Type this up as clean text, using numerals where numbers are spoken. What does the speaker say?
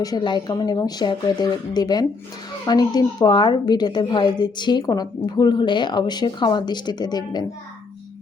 অবশ্যই like, comment এবং share করে দিবেন। অনেকদিন পর ভিডিওতে ভয়েস দিচ্ছি, কোনো ভুল হলে অবশ্যই ক্ষমা দৃষ্টিতে দেখবেন।